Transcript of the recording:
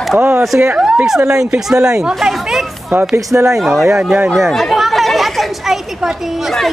Oh, sige, fix the line, fix the line. Okay, fix. Oh, fix the line. Oh, yan, yan, yan. Okay, attention, ay, ti ko, ti.